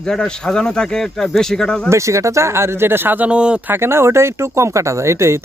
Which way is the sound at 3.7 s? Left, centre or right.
Right.